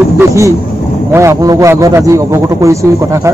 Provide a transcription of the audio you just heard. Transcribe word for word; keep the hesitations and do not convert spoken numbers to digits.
দেখি মই আপোনালোকৰ আগত আজি অৱগত কৰিছোঁ এই কথাষাৰ।